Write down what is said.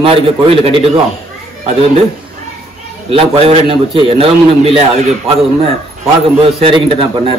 மாதிரி இங்கே கோயில் கட்டிட்டு இருக்கோம். அது வந்து எல்லாம் குறைவர என்ன போச்சு, என்னதான் பண்ண முடியல. அதுக்கு பார்க்கும்போது சரிங்கிட்ட நான் பண்ணார்.